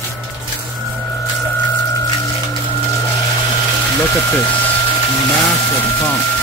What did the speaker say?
Look at this massive pump.